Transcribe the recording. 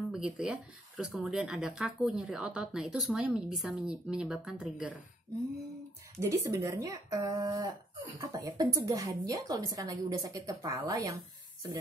Begitu ya. Terus kemudian ada kaku, nyeri otot. Nah, itu semuanya bisa menyebabkan trigger. Jadi sebenarnya apa ya pencegahannya kalau misalkan lagi udah sakit kepala yang sebenarnya